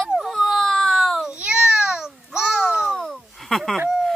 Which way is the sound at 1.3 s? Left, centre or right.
Centre.